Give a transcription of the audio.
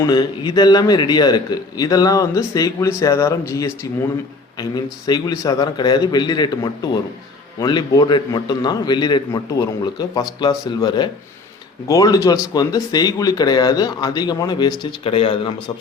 3 இதெல்லாமே ரெடியாக இருக்குது. இதெல்லாம் வந்து செய்கூலி சேதாரம் ஜிஎஸ்டி 3, ஐ மீன் செய்கூலி சேதாரம் கிடையாது, வெள்ளி ரேட்டு மட்டும் வரும். Only board rate மட்டும்தான், வெள்ளி ரேட் மட்டும் வரும் உங்களுக்கு. First class silver. Gold ஜுவல்ஸ்க்கு வந்து செய்கூலி கிடையாது, அதிகமான வேஸ்டேஜ் கிடையாது. நம்ம.